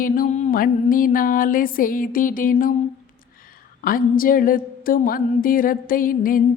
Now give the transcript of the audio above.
மண்ணினாலே செய்திடினும் அஞ்செழுத்து மந்திரத்தை.